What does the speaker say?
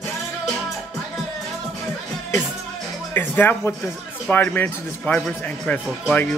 Is that what the Spider-Man to the Spider-Verse and credits look like?